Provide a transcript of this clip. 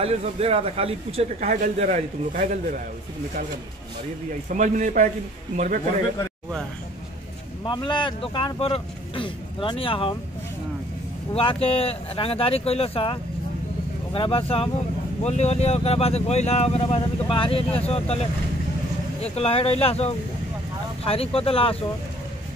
गाली सब दे रहा था, खाली पूछे कि काहे गाली दे रहा है जी, तुम लोग काहे गाली दे रहा है, उसी को निकाल कर मारिए दिया। समझ में नहीं पाया कि मरबे करेगा। हुआ। मामला दुकान पर रहनी हम, वहाँ के रंगदारी कैलो सा, ओकरा बाद से हम बोलली होली, ओकरा बाद गइल हा, ओकरा बाद हमके बाहरी एनी सो तले एक लहर अइला सो फायरिंग कर देला सो।